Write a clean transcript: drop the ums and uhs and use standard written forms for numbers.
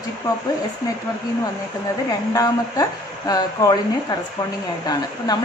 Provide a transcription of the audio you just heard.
Pop S നെറ്റ്വർക്കിൽ നിന്ന് വന്നേക്കുന്നത് രണ്ടാമത്തെ കോളിന് കറസ്പോണ്ടിങ് ആയിട്ടാണ്. അപ്പോൾ നമ്മൾ